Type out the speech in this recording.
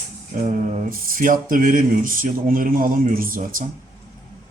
Fiyat da veremiyoruz ya da onarımı alamıyoruz zaten.